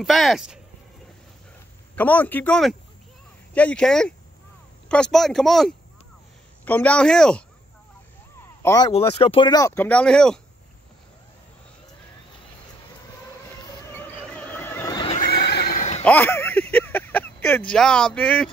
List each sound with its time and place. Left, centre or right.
0.0 s speech: centre
2.0 s speech: centre
8.6 s speech: centre
13.8 s neigh: centre
15.1 s neigh: left
16.0 s a sound: centre